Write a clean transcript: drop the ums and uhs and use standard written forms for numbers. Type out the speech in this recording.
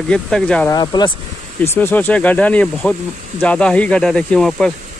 आगे तक जा रहा है। प्लस इसमें सोचे गड्ढा नहीं है, बहुत ज़्यादा ही गड्ढा। देखिए वहाँ पर।